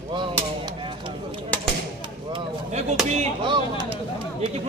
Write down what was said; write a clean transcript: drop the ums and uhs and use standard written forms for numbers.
ए गोपी.